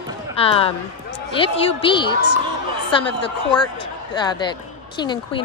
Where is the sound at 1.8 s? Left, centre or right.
Centre.